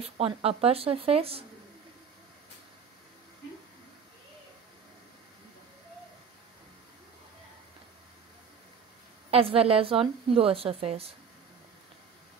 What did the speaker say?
On upper surface as well as on lower surface.